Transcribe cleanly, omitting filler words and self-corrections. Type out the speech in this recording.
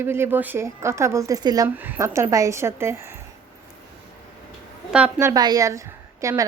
নিরিবিলি বসে কথা বলতেছিলাম আপনার ভাইয়ের সাথে। তো আপনার ভাই আর ক্যামেরা।